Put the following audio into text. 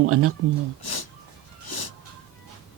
Anak mo.